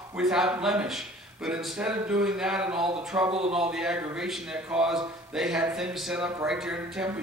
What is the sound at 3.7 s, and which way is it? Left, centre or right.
Speech, centre.